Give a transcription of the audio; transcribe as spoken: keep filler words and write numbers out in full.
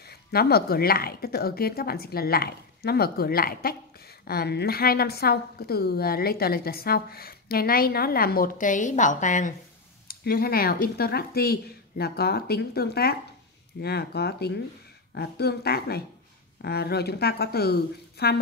Nó mở cửa lại, cái từ again các bạn dịch là lại. Nó mở cửa lại cách um, hai năm sau, cái từ uh, later là, là sau. Ngày nay nó là một cái bảo tàng như thế nào? Interactive là có tính tương tác, à, có tính à, tương tác này. À, rồi chúng ta có từ.